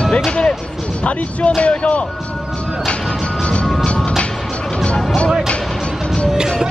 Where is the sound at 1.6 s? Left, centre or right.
Left.